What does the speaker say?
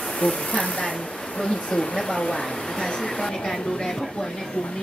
กลุ่มความดันโลหิตสูงและเบาหวานนะคะซึ่งก็ในการดูแลผู้ป่วยในกลุ่มนี้